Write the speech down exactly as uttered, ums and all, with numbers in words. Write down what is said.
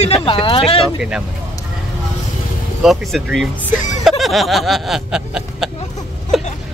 Naman. Nag-coffee naman. Coffee sa dreams.